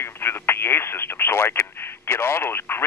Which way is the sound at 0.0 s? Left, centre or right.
Left.